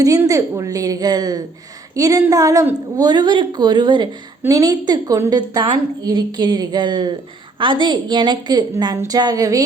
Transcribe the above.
பிரிந்து உள்ளீர்கள். இருந்தாலும் ஒருவருக்கொருவர் நினைத்து கொண்டு தான் இருக்கிறீர்கள். அது எனக்கு நன்றாகவே.